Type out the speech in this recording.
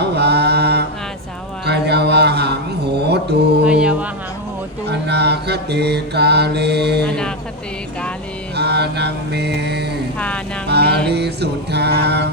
วา อาสาวา ขยวหังโหตุ ขยวหังโหตุ อนาคเตกาเล อนาคเตกาเล ทานังเม ทานังเม ปาริสุทธัง